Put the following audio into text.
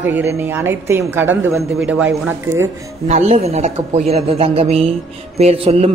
இரு, நீ அனைத்தையும் கடந்து வந்து விடுவாய். உனக்கு நல்லது நடக்கப் போகிறது தங்கமே. பேர் சொல்லும்.